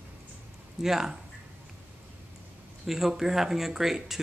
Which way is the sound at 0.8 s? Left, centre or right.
Centre.